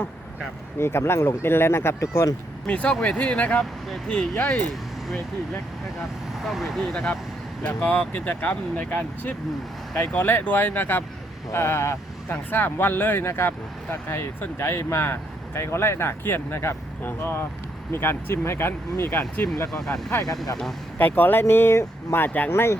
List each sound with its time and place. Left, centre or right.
0.8 s speech: left
2.6 s speech: centre
6.4 s speech: centre
7.6 s speech: left
19.7 s speech: centre
21.0 s speech: left